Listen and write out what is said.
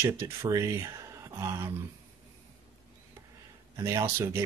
Shipped it free. And they also gave